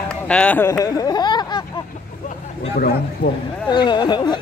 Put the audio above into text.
Berompong.